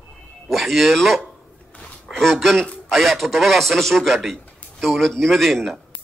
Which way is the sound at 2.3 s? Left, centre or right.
Centre.